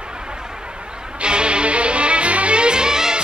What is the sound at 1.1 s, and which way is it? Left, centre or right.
Music, right.